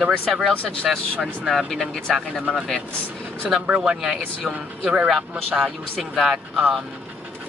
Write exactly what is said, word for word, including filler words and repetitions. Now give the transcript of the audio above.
There were several suggestions na binanggit sa akin ng mga vets. So number one nga is yung i-wrap mo siya using that um,